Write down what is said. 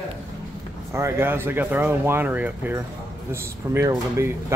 All right, guys, they got their own winery up here. This is Premier. We're going to be